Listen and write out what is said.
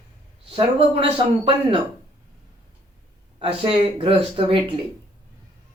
सर्व गुणसंपन्न असे गृहस्थ भेटले.